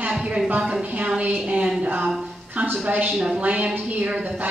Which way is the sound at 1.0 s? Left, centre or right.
Right.